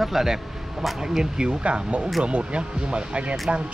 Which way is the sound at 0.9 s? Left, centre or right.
Centre.